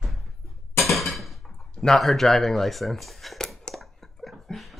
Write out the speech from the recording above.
Not her driving license.